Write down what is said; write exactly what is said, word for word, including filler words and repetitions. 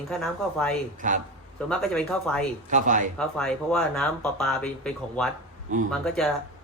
ค่าน้ำค่าไฟ ครับ ส่วนมากก็จะเป็นค่าไฟ ค่าไฟ ค่าไฟ เพราะว่าน้ำประปาเป็นเป็นของวัด อืม มันก็จะ